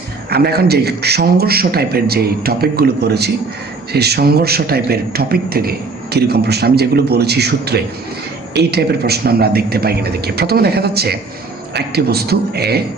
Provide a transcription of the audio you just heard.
আমরা এখন যে সংঘর্ষ টাইপের যে টপিকগুলো পড়েছি, সেই সংঘর্ষ টাইপের টপিক থেকে কীরকম প্রশ্ন, আমি যেগুলো বলেছি সূত্রে, এই টাইপের প্রশ্ন আমরা দেখতে পাই কিনা দেখি। প্রথমে দেখা যাচ্ছে একটি বস্তু এ।